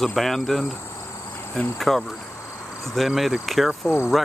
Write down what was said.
Abandoned and covered. They made a careful record.